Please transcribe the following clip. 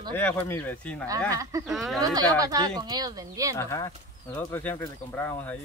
Ella fue mi vecina allá. Ajá. Incluso yo pasaba con ellos vendiendo. Ajá. Nosotros siempre le comprábamos ahí.